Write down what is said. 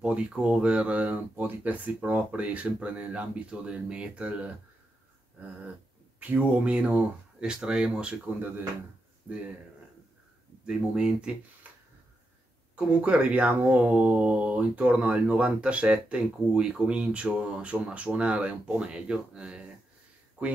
Po' di cover, un po' di pezzi propri, sempre nell'ambito del metal, più o meno estremo a seconda dei momenti. Comunque arriviamo intorno al 97 in cui comincio, insomma, a suonare un po' meglio.